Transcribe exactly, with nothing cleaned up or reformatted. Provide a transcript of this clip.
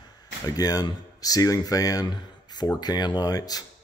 Again, ceiling fan, four can lights.